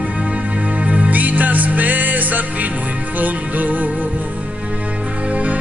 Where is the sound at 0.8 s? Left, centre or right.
Right.